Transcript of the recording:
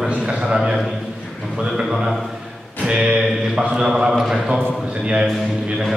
Francisca Sarabia aquí, nos puede perdonar. Le paso yo la palabra al rector, que sería él quien tuviera que